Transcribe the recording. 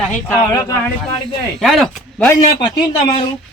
હવે કહાણી પાડી દે. ચાલો બસ, ના પત્યું ને તમારું.